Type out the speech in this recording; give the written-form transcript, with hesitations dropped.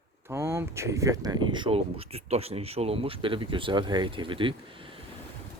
Tam keyfiyyətlə inşa olunmuş, cüt daşla inşa olunmuş belə bir gözəl həyət evidir.